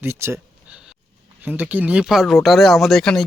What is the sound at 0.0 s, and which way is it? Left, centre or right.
Speech, right.